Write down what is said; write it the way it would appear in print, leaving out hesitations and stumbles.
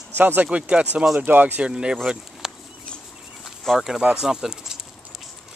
Sounds like we've got some other dogs here in the neighborhood barking about something.